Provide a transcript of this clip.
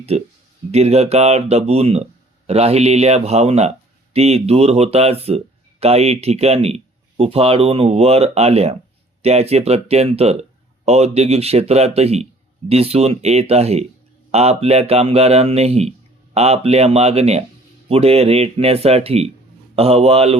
दीर्घकाळ दबून राहिलेल्या भावना ती दूर होताच काही ठिकाणी उफाळून वर आल्या. त्याचे प्रत्यंतर औद्योगिक क्षेत्रातही दिसून येत आहे. आपल्या कामगारांनीही आपल्या मागण्या पुढे रेटण्यासाठी अहवाल.